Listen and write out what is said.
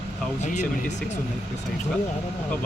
1076 ఉన్నాయి ప్రిసైజ్గా. ఒక.